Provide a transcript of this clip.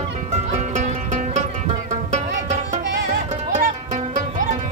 (no speech)